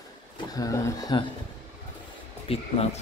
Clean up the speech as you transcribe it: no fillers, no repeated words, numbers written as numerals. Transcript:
15.